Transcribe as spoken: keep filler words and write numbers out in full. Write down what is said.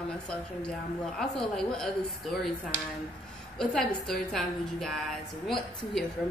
Comment section down below. Also, like, what other story times, what type of story times would you guys want to hear from?